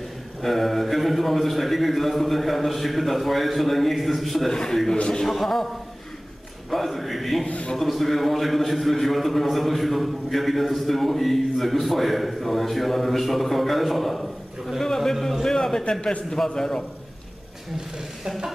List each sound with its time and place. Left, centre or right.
0.4 s a man's voice: centre
4.5 s a man's voice: centre
4.9 s a man's voice: left
5.3 s a man's voice: centre
6.7 s a man's voice: centre
7.4 s a man's voice: left
7.7 s a man's voice: centre
15.9 s a man's voice: left
16.3 s a man's voice: centre